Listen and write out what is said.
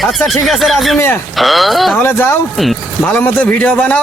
আচ্ছা ঠিক আছে রাজু মিয়া, তাহলে যাও, ভালো মতো ভিডিও বানাও।